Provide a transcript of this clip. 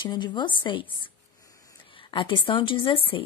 De vocês. A questão 16.